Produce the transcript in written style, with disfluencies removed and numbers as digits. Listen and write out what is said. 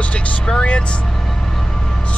Experienced.